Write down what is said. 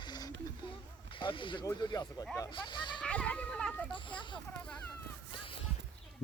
আর কোন জায়গায়? ওই আছে কয়েকটা।